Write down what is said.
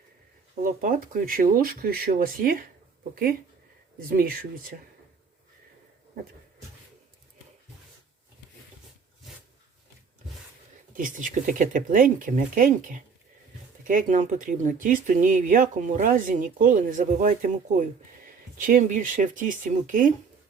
Лопаткою чи ложкою, що у вас є, поки змішується. Тістечко таке тепленьке, м'якеньке, таке, як нам потрібно. Тісто ні в якому разі ніколи не забивайте мукою. Чим більше в тісті муки,